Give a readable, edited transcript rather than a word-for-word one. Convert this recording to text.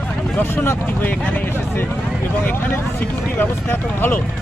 দর্শনার্থী হয়ে এখানে এসেছে এবং এখানে সিকিউরিটি ব্যবস্থা এত ভালো।